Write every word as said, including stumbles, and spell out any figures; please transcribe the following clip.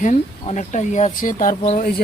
অনেকটা ইয়ে আছে। তারপর এই যে।